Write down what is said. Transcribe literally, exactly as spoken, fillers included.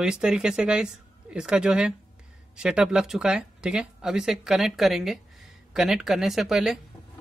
तो इस तरीके से गाइस इसका जो है सेटअप लग चुका है, ठीक है। अब इसे कनेक्ट करेंगे। कनेक्ट करने से पहले।